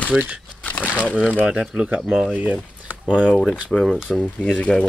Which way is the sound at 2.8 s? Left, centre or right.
Right.